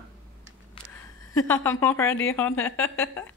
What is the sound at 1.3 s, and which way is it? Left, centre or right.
A woman's voice, centre.